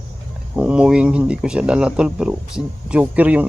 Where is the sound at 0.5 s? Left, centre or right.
Centre.